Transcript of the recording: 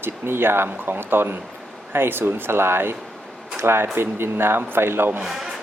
จิตนิยามของตนให้สูญสลาย กลายเป็นดินน้ำไฟลม